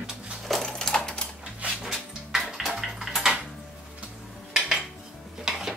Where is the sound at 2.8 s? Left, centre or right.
Centre.